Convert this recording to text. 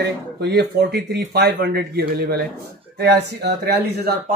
तो ये 43,500 की अवेलेबल है, 43,500।